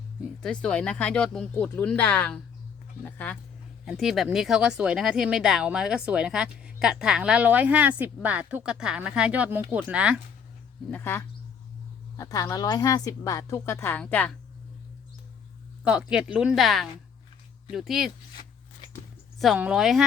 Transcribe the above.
นี่สวยๆนะคะ ยอดมงกุฎลุ้นด่าง นะคะ อันที่แบบนี้เขาก็สวยนะคะ ที่ไม่ด่างออกมาก็สวยนะคะ กระถางละ150 บาททุกกระถางนะคะ ยอดมงกุฎนะ นี่นะคะ กระถางละ150 บาททุกกระถางจ้ะ เกาะเกร็ดลุ้นด่าง อยู่ที่250